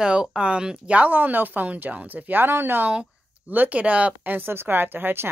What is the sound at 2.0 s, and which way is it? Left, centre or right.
Speech, right.